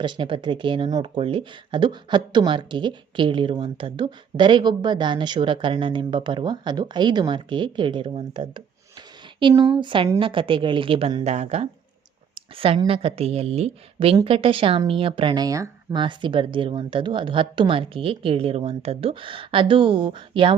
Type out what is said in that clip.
ಪ್ರಶ್ನೆ ಪತ್ರಿಕೆಯನ್ನು ನೋಡಿಕೊಳ್ಳಿ, ಅದು 10 ಮಾರ್ಕಿಗೆ ಕೇಳಿರುವಂಥದ್ದು. ದರೆಗೊಬ್ಬ ದಾನಶೂರ ಕರ್ಣನೆಂಬ ಪರ್ವ, ಅದು 5 ಮಾರ್ಕಿಗೆ ಕೇಳಿರುವಂಥದ್ದು. ಇನ್ನು ಸಣ್ಣ ಕತೆಗಳಿಗೆ ಬಂದಾಗ, ಸಣ್ಣ ಕಥೆಯಲ್ಲಿ ವೆಂಕಟಶಾಮಿಯ ಪ್ರಣಯ ಮಾಸ್ತಿ ಬರೆದಿರುವಂಥದ್ದು, ಅದು 10 ಮಾರ್ಕಿಗೆ ಕೇಳಿರುವಂಥದ್ದು. ಅದು ಯಾವ